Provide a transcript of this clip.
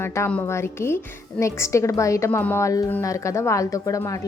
అమ్మవారికి. నెక్స్ట్ ఇక్కడ బయట మా అమ్మ వాళ్ళు ఉన్నారు కదా, వాళ్ళతో కూడా.